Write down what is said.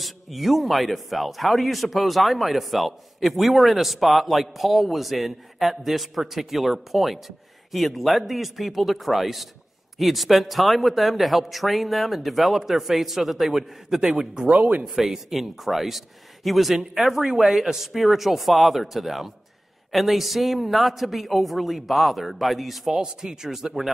You might have felt? How do you suppose I might have felt if we were in a spot like Paul was in at this particular point? He had led these people to Christ. He had spent time with them to help train them and develop their faith so that they would grow in faith in Christ. He was in every way a spiritual father to them, and they seemed not to be overly bothered by these false teachers that were now